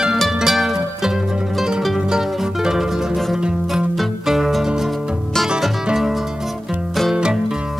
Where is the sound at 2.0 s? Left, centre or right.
Centre.